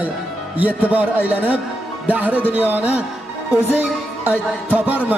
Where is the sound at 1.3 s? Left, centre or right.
Right.